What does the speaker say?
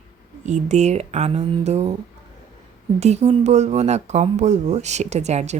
ঈদের আনন্দ দ্বিগুণ বলবো না কম বলবো, সেটা যার যার।